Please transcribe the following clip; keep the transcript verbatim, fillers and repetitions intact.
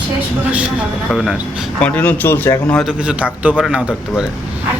শেষ কোনোদিনও হবে না। হবে না, কন্টিনিউ চলছে, এখন হয়তো কিছু থাকতেও পারে, নাও থাকতে পারে। আর।